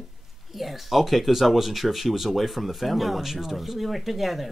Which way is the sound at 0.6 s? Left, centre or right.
Centre.